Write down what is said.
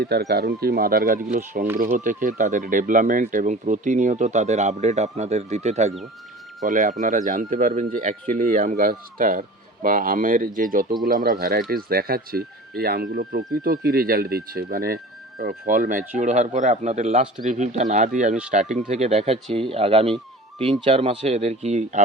তার কারণ কি, মাদার গাছগুলো সংগ্রহ থেকে তাদের ডেভেলপমেন্ট এবং প্রতিনিয়ত তাদের আপডেট আপনাদের দিতে থাকবো। ফলে আপনারা জানতে পারবেন যে অ্যাকচুয়ালি এই আম গাছটার বা আমের যে যতগুলো আমরা ভ্যারাইটিস দেখাচ্ছি, এই আমগুলো প্রকৃত কী রেজাল্ট দিচ্ছে। মানে ফল ম্যাচিওর হওয়ার পরে আপনাদের লাস্ট রিভিউটা না দিয়ে আমি স্টার্টিং থেকে দেখাচ্ছি আগামী 3-4 মাসে এদের কি।